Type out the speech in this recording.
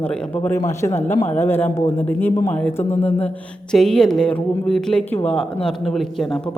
പറയും. അപ്പോൾ പറയും, മാഷെ നല്ല മഴ വരാൻ പോകുന്നുണ്ട്, ഇനിയിപ്പോൾ മഴയത്തൊന്നും നിന്ന് ചെയ്യല്ലേ, വീട്ടിലേക്ക് വാ എന്ന് പറഞ്ഞ് വിളിക്കുകയാണ്. അപ്പോൾ.